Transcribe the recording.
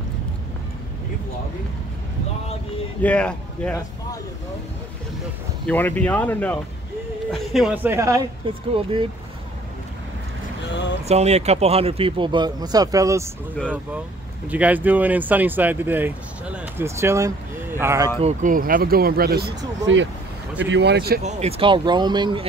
Are you vlogging? Vlogging. Yeah, yeah. That's fire, bro. You want to be on or no? Yeah. You want to say hi? It's cool, dude. Yo. It's only a couple hundred people, but what's up, fellas? What's good, bro? What you guys doing in Sunnyside today? Just chilling. Just chilling? Yeah. All right, cool, cool. Have a good one, brothers. Yeah, you too, bro. See ya. If you want to check, it's called Roaming.